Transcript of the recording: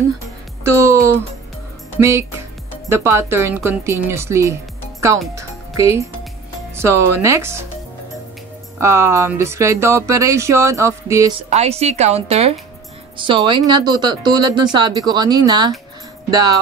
To make the pattern continuously count. Okay? So, next, describe the operation of this IC counter. So, ayun nga, tulad ng sabi ko kanina, the